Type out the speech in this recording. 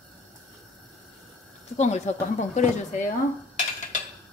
뚜껑을 덮고 한번 끓여주세요.